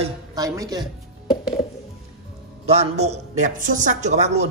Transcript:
Tay mic đây, toàn bộ đẹp xuất sắc cho các bác luôn.